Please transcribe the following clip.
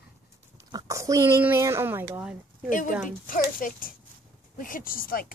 A cleaning man? Oh my god. It would be perfect. We could just like.